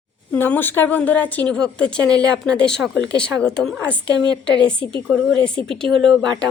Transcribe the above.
নমস্কার বন্ধুরা, চিনুভক্ত চ্যানেলে আপনাদের সকলকে স্বাগতম। আজকে আমি একটা রেসিপি করব। রেসিপিটি হলো বাটা।